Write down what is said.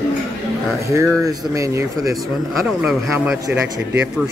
Here is the menu for this one. I don't know how much it actually differs.